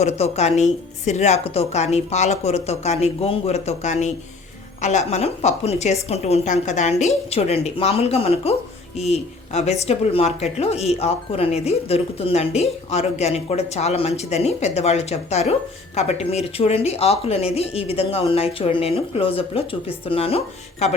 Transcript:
కూరతో కానీ, సిర్రాకుతో కానీ, పాలకూరతో కానీ, గోంగూరతో కానీ అలా మనం పప్పును చేసుకుంటూ ఉంటాం కదా అండి. చూడండి, మామూలుగా మనకు ఈ వెజిటబుల్ మార్కెట్లో ఈ ఆకుకూర అనేది దొరుకుతుందండి. ఆరోగ్యానికి కూడా చాలా మంచిదని పెద్దవాళ్ళు చెప్తారు. కాబట్టి మీరు చూడండి, ఆకులు అనేది ఈ విధంగా ఉన్నాయి. చూడండి, నేను క్లోజప్లో చూపిస్తున్నాను. కాబట్టి.